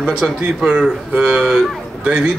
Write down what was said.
Në veçanti për David.